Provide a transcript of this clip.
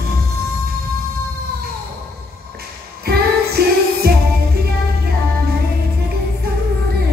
당신께 드려요 나의 작은 선물을.